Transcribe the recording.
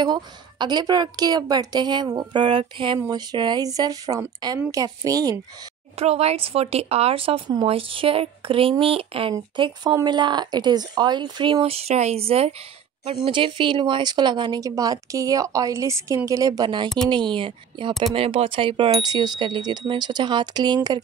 हो। अगले प्रोडक्ट की अब बढ़ते हैं, वो प्रोडक्ट है moisturiser from mCaffeine। It provides 40 hours of moisture, creamy and thick formula. It is oil free moisturizer. But मुझे फ़ील हुआ इसको लगाने के बाद कि ये ऑयली स्किन के लिए बना ही नहीं है। यहाँ पे मैंने बहुत सारी प्रोडक्ट्स यूज़ कर ली थी, तो मैंने सोचा हाथ क्लीन करके।